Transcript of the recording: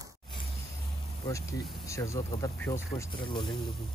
باش که شهرزاد قدر پیاز خوش داره، لالیم ببین.